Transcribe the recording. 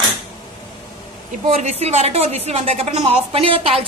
இப்போ ஒரு விசில் வரட்டும். ஒரு விசில் வந்ததுக்கப்புறம் நம்ம ஆஃப் பண்ணி அதை தாளிச்சு.